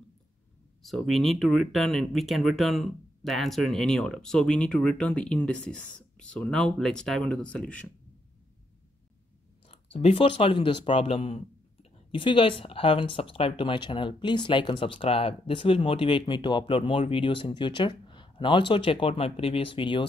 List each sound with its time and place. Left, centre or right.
0.8 s speech: centre
9.7 s speech: left